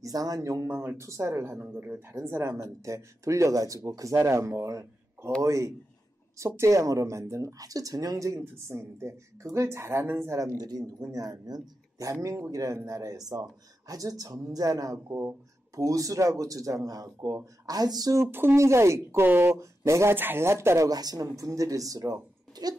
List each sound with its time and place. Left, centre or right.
0.0 s speech: right
7.5 s speech: right
8.4 s speech: right
10.6 s speech: right
11.0 s speech: right
12.1 s speech: right
15.0 s speech: right
15.7 s speech: right
18.2 s speech: right
19.2 s speech: right
19.5 s speech: right
20.2 s speech: right
20.9 s speech: right